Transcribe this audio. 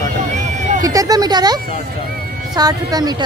कितने रुपये मीटर है? 60 रुपये मीटर।